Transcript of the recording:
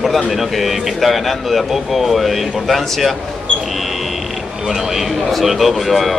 Importante, ¿no? Que está ganando de a poco importancia y bueno, y sobre todo porque va